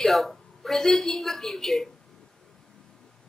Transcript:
Presenting the future.